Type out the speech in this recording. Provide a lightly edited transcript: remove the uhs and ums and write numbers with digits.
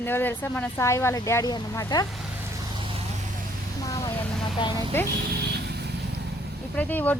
ఎవరు తెలుసా? మన సాయి వాళ్ళ డాడీ అన్నమాట, మామయ్య అన్నమాట ఆయన అయితే. ఇప్పుడైతే ఈ.